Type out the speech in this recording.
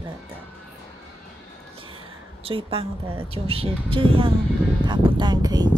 乐的。最棒的就是这样，它不但可以。